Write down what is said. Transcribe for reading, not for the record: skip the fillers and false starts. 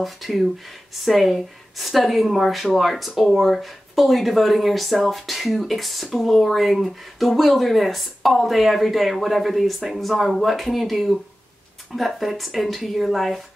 To, say, studying martial arts or fully devoting yourself to exploring the wilderness all day, every day, or whatever these things are? What can you do that fits into your life?